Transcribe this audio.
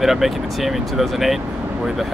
Ended up making the team in 2008 with the